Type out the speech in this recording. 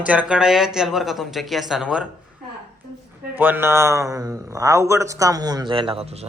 चार कडा येतील बरं का तुमच्या केसांवर, पण अवघडच काम होऊन जाईल का तुझं.